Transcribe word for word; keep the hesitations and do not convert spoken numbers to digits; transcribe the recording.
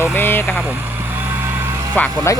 เมตรนะครับผม ฝากกดไลค์